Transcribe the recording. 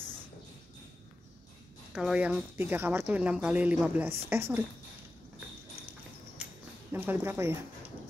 Kalau yang 3 kamar tuh 6 kali 15. Sorry. 6 kali berapa ya?